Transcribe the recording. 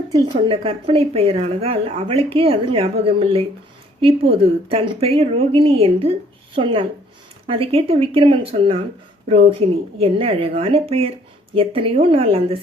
சொன்ன கற்பனை பெயரானதால் அவளுக்கே அது ஞாபகமில்லை. இப்போது தன் பெயர் ரோகிணி என்று சொன்னாள். அதை கேட்ட விக்கிரமன் சொன்னான், ரோஹிணி என்ன அழகான பெயர். எத்தனையோ நாள் அந்த